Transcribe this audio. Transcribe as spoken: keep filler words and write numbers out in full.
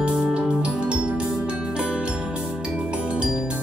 (no speech)